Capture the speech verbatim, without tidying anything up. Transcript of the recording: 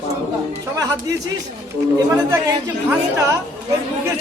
সবাই হাত দিয়েছিস? এবারে দেখ, এই যে ভাঁজটা, ওর মুখের।